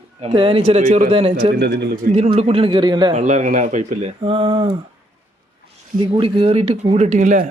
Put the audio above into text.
തേനീച്ചല്ലേ, ചെറുതേനെ, ഇതിനുള്ളിൽ കൂടിയാണ് കയറിയല്ലേ? വെള്ളം ഇറങ്ങണ പൈപ്പല്ലേ? ആ, ഇതിൽ കൂടി കയറിയിട്ട് കൂടിട്ടില്ലേ?